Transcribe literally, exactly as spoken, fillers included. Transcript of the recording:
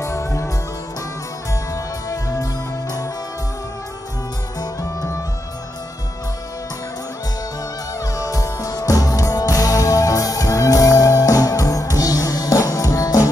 (no speech)